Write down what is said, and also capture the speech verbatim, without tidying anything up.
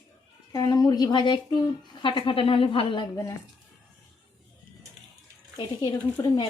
কেননা মুরগি ভাজা একটু খাটা খাটা নাহলে ভালো লাগবে না। এটাকে এরকম করে।